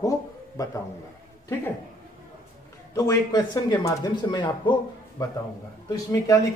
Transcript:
आपको बताऊंगा, ठीक है। तो वो एक क्वेश्चन के माध्यम से मैं आपको बताऊंगा। तो इसमें क्या लिखा